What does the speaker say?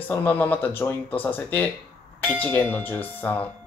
そのまままたジョイントさせて、1弦の13。